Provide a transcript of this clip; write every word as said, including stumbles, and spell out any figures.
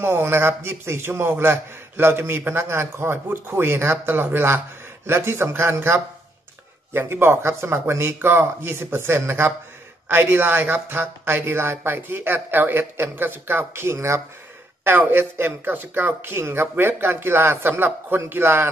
โมงนะครับ ยี่สิบสี่ ชั่วโมงเลย เราจะมีพนักงานคอยพูดคุยนะครับ ตลอดเวลา และที่สำคัญครับ อย่างที่บอกครับสมัครวันนี้ก็ ยี่สิบเปอร์เซ็นต์นะครับ ไอ ดี Line ครับ ทัก ไอ ดี Line ไปที่ แอท แอล เอส เอ็ม เก้าสิบเก้า King นะครับ แอล เอส เอ็ม เก้าสิบเก้า King ครับ เว็บการกีฬาสำหรับคนกีฬา